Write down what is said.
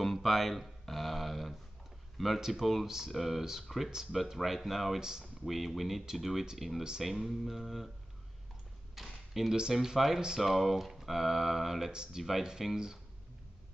Compile multiple scripts, but right now we need to do it in the same file. So let's divide things.